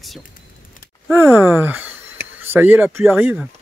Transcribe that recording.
Ah, ça y est, la pluie arrive.